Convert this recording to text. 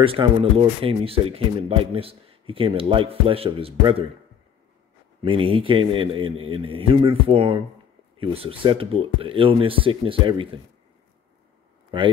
First time when the Lord came, he said he came in likeness. He came in like flesh of his brethren. Meaning he came in human form. He was susceptible to illness, sickness, everything. Right?